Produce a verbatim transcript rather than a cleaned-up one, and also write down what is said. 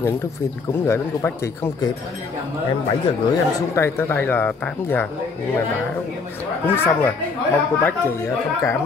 Những thước phim cúng gửi đến cô bác chị không kịp. Em bảy giờ rưỡi em xuống đây, tới đây là tám giờ, nhưng mà đã cúng xong rồi. Mong cô bác chị thông cảm.